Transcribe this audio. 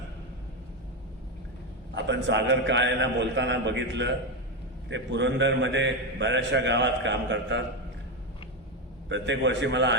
आपण सागर काळेंना बोलताना बघितलं, ते पुरंदरमध्ये बऱ्याचशा गावात काम करतात. प्रत्येक वर्षी मला.